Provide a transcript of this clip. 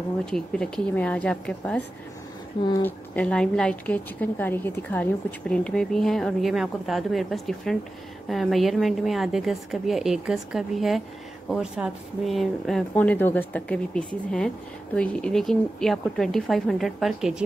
वो ठीक भी रखे। ये मैं आज आपके पास लाइम लाइट के चिकनकारी के दिखा रही हूँ, कुछ प्रिंट में भी हैं। और ये मैं आपको बता दूँ, मेरे पास डिफरेंट मेजरमेंट में आधे गज़ का भी है, एक गज़ का भी है और साथ में 1.75 गज़ तक के भी पीसीज हैं। तो लेकिन ये आपको 2500 पर केजी।